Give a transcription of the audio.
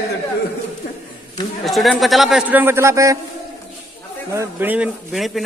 ᱥᱴᱩᱰᱮᱱᱴ ᱠᱚ ᱪᱟᱞᱟᱜ ᱯᱮ, ᱥᱴᱩᱰᱮᱱᱴ ᱠᱚ ᱪᱟᱞᱟᱜ ᱯᱮ᱾ ᱱᱚᱜᱼᱚᱭ ᱵᱤᱲᱤ ᱯᱤᱸᱰᱟᱹ᱾